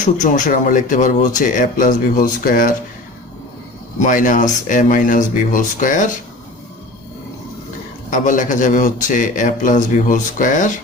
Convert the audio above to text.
সূত্র অনুসারে আমরা লিখতে পারবো হচ্ছে a plus b whole square minus a minus b whole square। আবার লেখা যাবে হচ্ছে a plus b whole square।